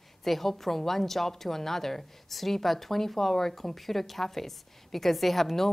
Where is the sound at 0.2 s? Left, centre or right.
Centre.